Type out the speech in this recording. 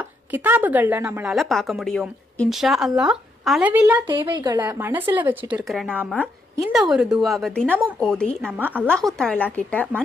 கிதாபுகள்ல நம்மளால பார்க்க முடியும். இன்ஷா அல்லாஹ் அளவில்லா தேவைகளை மனசுல வச்சுட்டு இருக்கிற நாம இந்த ஒரு துவாவை தினமும் ஓதி நம்ம அல்லாஹு தஆலா கிட்ட.